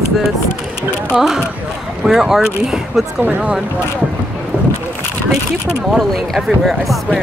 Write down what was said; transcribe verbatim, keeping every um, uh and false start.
This? Oh, where are we? What's going on? They keep remodeling everywhere, I swear.